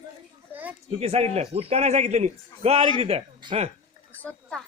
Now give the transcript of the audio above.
चुकी सांगितलं, उदका नाही सांगितलं मी. क आली की तिथं? हां. स्वतः.